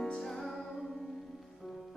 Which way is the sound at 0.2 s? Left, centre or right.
Centre.